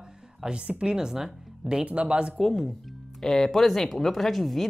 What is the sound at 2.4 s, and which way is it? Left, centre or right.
Speech, centre.